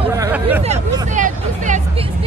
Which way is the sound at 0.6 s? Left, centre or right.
Right.